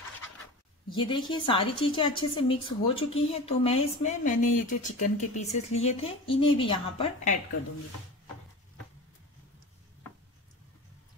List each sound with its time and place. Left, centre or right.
0.8 s a woman's voice: centre